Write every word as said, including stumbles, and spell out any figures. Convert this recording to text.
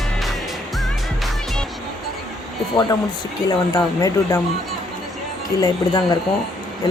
Photo முடிச்சுட்டு கீழே வந்தால் மேட்டூர் டேம் கீழே இப்படி தாங்க இருக்கும்.